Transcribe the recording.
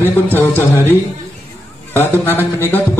Pun jauh-jauh hari turnamen menika.